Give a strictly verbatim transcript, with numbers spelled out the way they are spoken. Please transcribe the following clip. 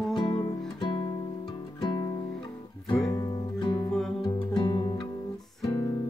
Vuelvo a vos.